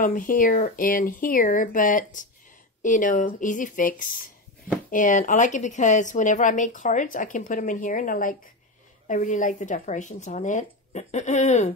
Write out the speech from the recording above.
From here and here, but you know, easy fix. And I like it because whenever I make cards, I can put them in here, and I really like the decorations on it.